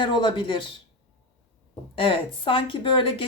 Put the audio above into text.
Olabilir. Evet, sanki böyle.